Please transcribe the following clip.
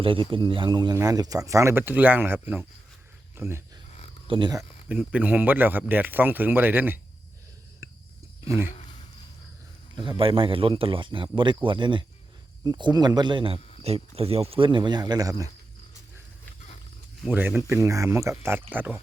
ใดที่เป็นยางนงยางนานที่ฝังได้เบิดทุกอย่างนะครับพี่น้อง ต้นนี้ก็เป็นโฮมเบิดแล้วครับแดดส่องถึงบ่ได้เด้นี่ นี่ แล้วก็ใบไม้ก็ล้นตลอดนะครับบ่ได้กวาดเด้นี่ มันคุ้มกันเบิดเลยนะครับแต่สิเอาฟืนเนี่ยบ่ยากเลยแหละครับเนี่ย หมู่ใดมันเป็นงามมันก็ตัดออก